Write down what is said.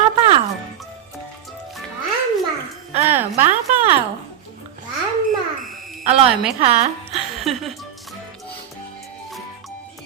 เปล่า เออบ้าเปล่า อร่อยไหมคะ?